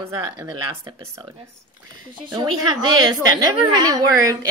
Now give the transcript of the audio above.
That in the last episode. Yes. And we have this that never really worked.